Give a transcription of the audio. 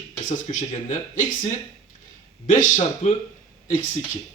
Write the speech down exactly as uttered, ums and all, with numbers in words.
Esas köşegenler. Eksi beş çarpı eksi iki.